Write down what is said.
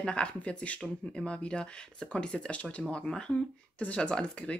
Nach 48 Stunden immer wieder. Deshalb konnte ich es jetzt erst heute Morgen machen. Das ist also alles geregelt.